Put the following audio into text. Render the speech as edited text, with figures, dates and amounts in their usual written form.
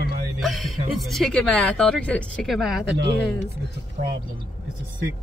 It's chicken math. Aldrich said it's chicken math. It is. It's a problem. It's a sick.